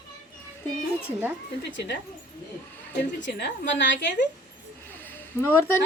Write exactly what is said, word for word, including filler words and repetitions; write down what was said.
తినిపించిందా? తినిపించిండా? తినిపించిండా? మరి నాకేది? నోరుతో.